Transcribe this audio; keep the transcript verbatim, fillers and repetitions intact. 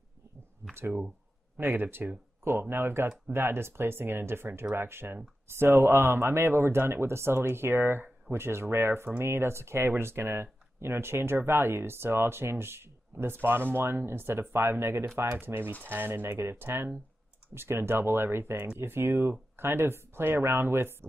two, negative two. Cool, now we've got that displacing in a different direction. So um, I may have overdone it with the subtlety here, which is rare for me. That's okay, we're just gonna, you know, change our values. So I'll change this bottom one instead of five, negative five to maybe ten and negative ten. I'm just gonna double everything. If you kind of play around with